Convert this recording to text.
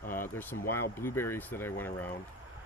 There's some wild blueberries that I went around.